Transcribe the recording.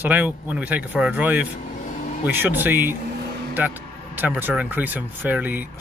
So now when we take it for a drive, we should see that temperature increasing fairly